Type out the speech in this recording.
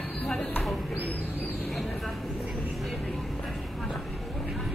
Du hattest draufgelegt. Und dann sagte sie,